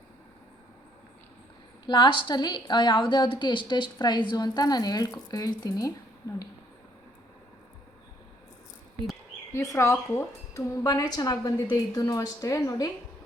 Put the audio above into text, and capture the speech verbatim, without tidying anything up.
ಲಾಸ್ಟಲ್ಲಿ ಯಾವುದ್ಯಾವುದಕ್ಕೆ ಎಷ್ಟೆಷ್ಟು ಪ್ರೈಸು ಅಂತ ನಾನು ಹೇಳ್ಕೊ ಹೇಳ್ತೀನಿ ನೋಡಿ. ಈ ಫ್ರಾಕು ತುಂಬಾ ಚೆನ್ನಾಗಿ ಬಂದಿದೆ. ಇದೂ ಅಷ್ಟೇ ನೋಡಿ.